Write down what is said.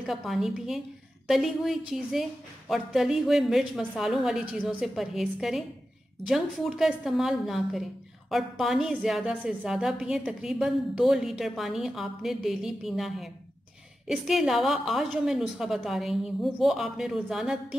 का पानी पिएं। तली हुई चीज़ें और तली हुए मिर्च मसालों वाली चीज़ों से परहेज़ करें। जंक फूड का इस्तेमाल ना करें और पानी ज़्यादा से ज़्यादा पिएं। तकरीबन 2 लीटर पानी आपने डेली पीना है। इसके अलावा आज जो मैं नुस्खा बता रही हूँ वो आपने रोज़ाना।